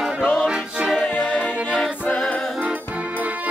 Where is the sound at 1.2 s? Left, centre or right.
Left.